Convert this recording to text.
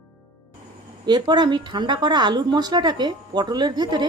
এরপর আমি ঠান্ডা করা আলুর মশলাটাকে পটলের ভেতরে